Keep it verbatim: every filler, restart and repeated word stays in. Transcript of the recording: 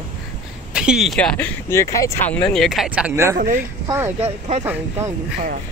屁呀！你的开场呢？你的开场呢？可能开场开开场刚刚已经开了。